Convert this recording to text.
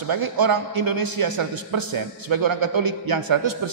Sebagai orang Indonesia 100%, sebagai orang Katolik yang 100%